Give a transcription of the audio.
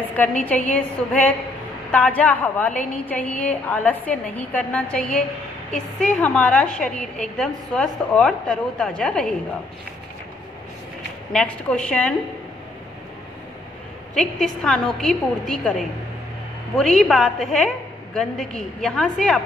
करनी चाहिए, सुबह ताज़ा हवा लेनी चाहिए, आलस्य नहीं करना चाहिए। इससे हमारा शरीर एकदम स्वस्थ और तरोताज़ा रहेगा। नेक्स्ट क्वेश्चन, रिक्त स्थानों की पूर्ति करें। बुरी बात है गंदगी, यहाँ से आप।